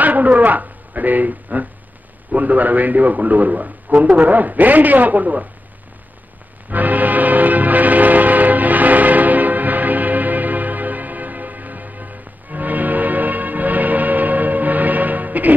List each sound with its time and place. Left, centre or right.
0.0 s a woman's voice: right
6.7 s music: right